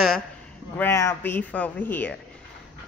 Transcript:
Ground beef over here.